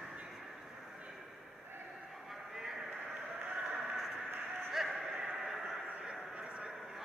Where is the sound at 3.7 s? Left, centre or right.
Centre.